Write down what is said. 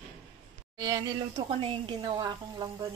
Ayan, niluto ko na yung ginawa kong longganisa.